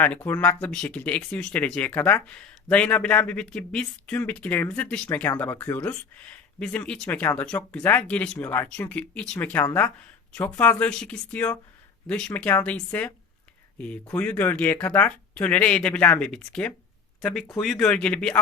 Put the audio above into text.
Yani korunaklı bir şekilde -3 dereceye kadar dayanabilen bir bitki. Biz tüm bitkilerimizi dış mekanda bakıyoruz. Bizim iç mekanda çok güzel gelişmiyorlar. Çünkü iç mekanda çok fazla ışık istiyor. Dış mekanda ise koyu gölgeye kadar tolere edebilen bir bitki. Tabii koyu gölgeli bir